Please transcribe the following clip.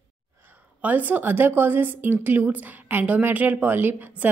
Also, other causes includes endometrial polyp,